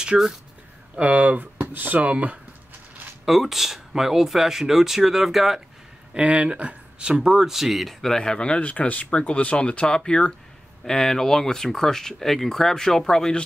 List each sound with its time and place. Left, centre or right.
0.1 s speech: centre
0.9 s speech: right
2.0 s speech: right
3.3 s speech: centre
6.2 s speech: right
7.1 s speech: centre
8.2 s speech: left
8.5 s speech: left
10.9 s speech: centre